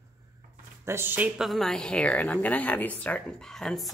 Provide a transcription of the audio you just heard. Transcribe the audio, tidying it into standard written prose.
the shape of my hair, and I'm gonna have you start in pencil.